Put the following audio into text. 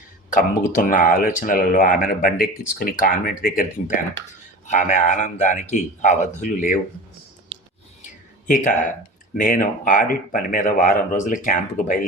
కమ్ముకుతున్న ఆలోచనలలో ఆమెను బండెక్కించుకుని కాన్వెంట్ దగ్గర దింపాను. ఆమె ఆనందానికి అవధులు లేవు. ఇక నేను ఆడిట్ పని మీద వారం రోజులు క్యాంపుకు బయలుదేరాను.